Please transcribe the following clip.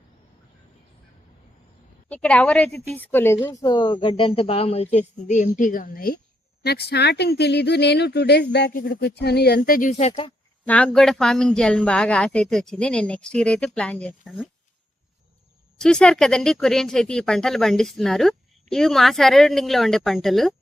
ఇక్కడ ఎవరైతే తీసుకోలేదు, సో గడ్డ అంతా బాగా మొలిచేస్తుంది, ఎంటీగా ఉన్నాయి. నాకు స్టార్టింగ్ తెలీదు, నేను 2 డేస్ బ్యాక్ ఇక్కడికి వచ్చాను. ఇదంతా చూసాక నాకు కూడా ఫార్మింగ్ చేయాలని బాగా ఆశ అయితే వచ్చింది. నేను నెక్స్ట్ ఇయర్ అయితే ప్లాన్ చేస్తాను. చూశారు కదండి, కొరియన్స్ అయితే ఈ పంటలు పండిస్తున్నారు. ఇవి మా సరౌండింగ్ లో ఉండే పంటలు.